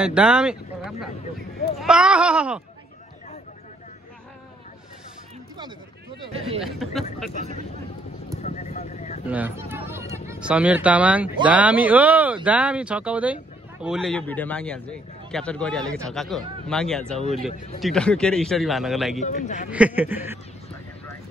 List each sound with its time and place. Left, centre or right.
0.0 s speech: centre
6.6 s speech: centre
8.4 s vehicle: centre
9.2 s speech: centre
19.2 s a man's voice: left
19.7 s speech: centre